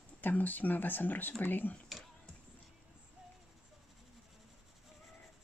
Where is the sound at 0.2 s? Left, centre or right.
Left.